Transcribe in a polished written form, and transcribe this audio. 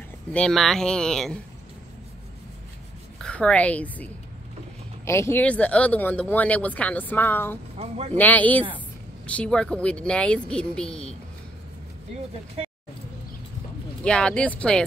than my hand. Crazy. And here's the other one, the one that was kind of small. Now it's, she working with it. Now it's getting big. Y'all, this plant.